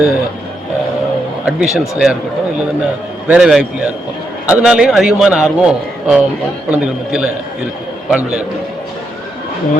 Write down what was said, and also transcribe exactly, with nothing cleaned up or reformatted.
அட்மிஷன்ஸ்லையாக இருக்கட்டும், இல்லைன்னா வேலை வாய்ப்புலையாக இருக்கும். அதனாலேயும் அதிகமான ஆர்வம் அஹ், குழந்தைகள் மத்தியில் இருக்குது பால் விளையாட்டு.